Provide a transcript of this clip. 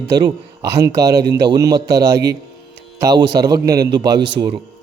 ಇದ್ದರೂ ಅಹಂಕಾರದಿಂದ ಉನ್ಮತ್ತರಾಗಿ ತಾವು ಸರ್ವಜ್ಞರೆಂದು ಭಾವಿಸುವರು.